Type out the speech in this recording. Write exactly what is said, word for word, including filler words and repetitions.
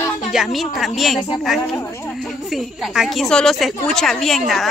Yasmín también. Aquí, sí, aquí solo se escucha bien nada.